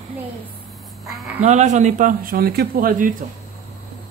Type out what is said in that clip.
Non, là, j'en ai pas. J'en ai que pour adultes.